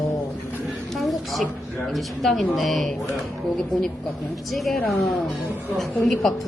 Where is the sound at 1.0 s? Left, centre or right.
Centre.